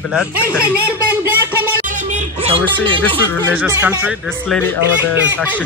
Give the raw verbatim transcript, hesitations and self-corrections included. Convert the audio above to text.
بلاد في التاريخ. So we see this is a religious country. This lady over there is actually.